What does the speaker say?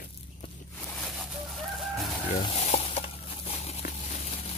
Nah, dia.